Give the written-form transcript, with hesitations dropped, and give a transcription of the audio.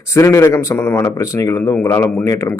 சிறுநீரகம் சம்பந்தமான பிரச்சனைகள் வந்து உங்களால் முன்னேற்றம்.